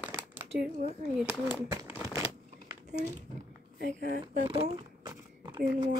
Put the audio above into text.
Dude, what are you doing? Then I got Bubble, Moonwalk.